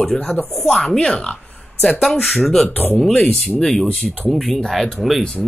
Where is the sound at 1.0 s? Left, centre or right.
Left.